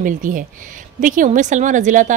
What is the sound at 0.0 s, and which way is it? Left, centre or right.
A woman's voice, right.